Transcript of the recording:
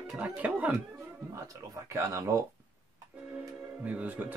Can I kill him? I don't know if I can or not. Maybe there's got to